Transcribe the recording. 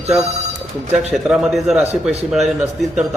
तुमच्या क्षेत्रामध्ये जर असे पैसे मिळाले नसतील तर.